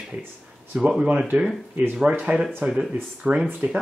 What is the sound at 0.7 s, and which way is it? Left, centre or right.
Speech, centre.